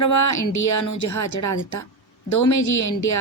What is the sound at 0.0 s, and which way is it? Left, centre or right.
Speech, left.